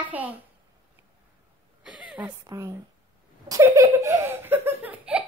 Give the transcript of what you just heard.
Laughing. Last time.